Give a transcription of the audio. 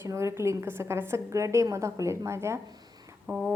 वगैरे क्लीन कसं करायचं, सगळं डेमो दाखवले माझ्या.